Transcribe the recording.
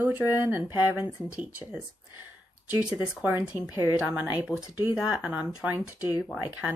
Children and parents and teachers. Due to this quarantine period, I'm unable to do that, and I'm trying to do what I can.